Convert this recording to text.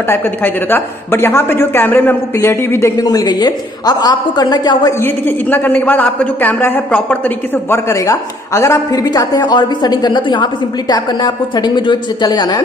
Type का दिखाई दे रहा था, बट यहाँ पे जो कैमरे में हमको क्लियरिटी भी देखने को मिल गई है। अब आपको करना क्या होगा, ये देखिए इतना करने के बाद आपका जो कैमरा है प्रॉपर तरीके से वर्क करेगा। अगर आप फिर भी चाहते हैं और भी सेटिंग करना तो यहाँ पे सिंपली टैप करना है, आपको सेटिंग में जो चले जाना है।